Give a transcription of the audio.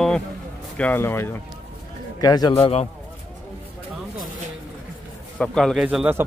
क्या हाल है भाईजान, क्या चल रहा है काम? सबका हल्का ही चल रहा है, सब।